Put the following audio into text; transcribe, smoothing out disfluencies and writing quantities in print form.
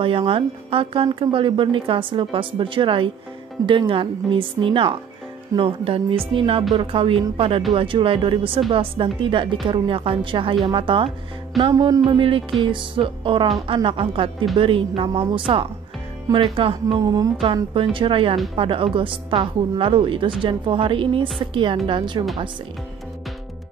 Bayangan akan kembali bernikah selepas bercerai dengan Mizz Nina. Noh dan Mizz Nina berkahwin pada 2 Julai 2011 dan tidak dikaruniakan cahaya mata, namun memiliki seorang anak angkat diberi nama Musa. Mereka mengumumkan penceraian pada Ogos tahun lalu. Itu saja info hari ini. Sekian dan terima kasih.